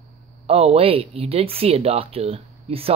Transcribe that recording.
Oh wait, you did see a doctor. You saw